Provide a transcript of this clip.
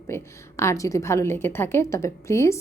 আর যদি ভালো লেগে থাকে তবে প্লিজ।